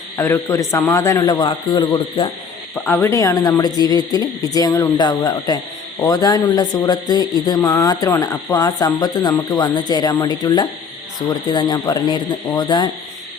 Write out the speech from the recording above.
അവർക്ക് ഒരു സമാധാനമുള്ള വാക്കുകൾ കൊടുക്കുക. അപ്പോൾ അവിടെയാണ് നമ്മുടെ ജീവിതത്തിൽ വിജയങ്ങൾ ഉണ്ടാവുക കേട്ടെ. ഓതാനുള്ള സൂറത്ത് ഇത് മാത്രമാണ്. അപ്പോൾ ആ സമ്പത്ത് നമുക്ക് വന്നു ചേരാൻ വേണ്ടിയിട്ടുള്ള സൂറത്ത് ഇതാ ഞാൻ പറഞ്ഞിരുന്നു. ഓതാൻ.